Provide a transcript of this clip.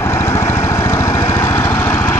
(no speech)